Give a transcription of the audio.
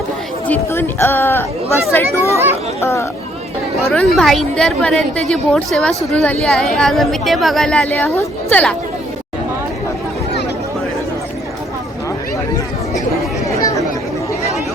जिथून वसई टू वरून भाईंदरपर्यंत जी बोट सेवा सुरू झाली आहे, आज आम्ही ते बघायला आले आहोत. चला.